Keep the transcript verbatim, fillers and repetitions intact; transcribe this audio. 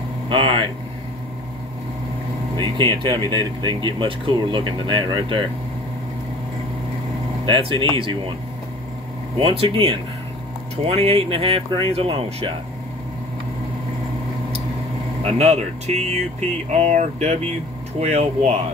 All right. Well, you can't tell me they, they can get much cooler looking than that right there. That's an easy one. Once again, twenty-eight and a half grains of long shot. Another T U P R W twelve wad.